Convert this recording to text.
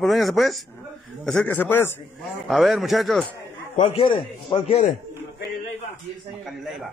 Pues véngase pues. Acérquese pues. A ver, muchachos, ¿cuál quiere? ¿Cuál quiere? Macario Leiva.